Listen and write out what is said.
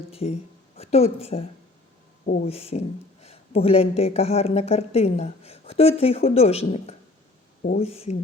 Хто це? Осінь. Погляньте, яка гарна картина. Хто цей художник? Осінь.